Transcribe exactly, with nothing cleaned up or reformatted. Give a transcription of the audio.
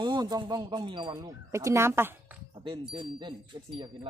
ต้องต้องต้องมีรางวัลลูก ไปกินน้ำไป อ่ะเต้นเต้นเต้น FC อยากกิน